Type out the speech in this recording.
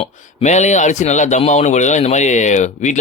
மேலேயும் அரிசி நல்லா தம்மாகணும். இந்த மாதிரி வீட்டில்.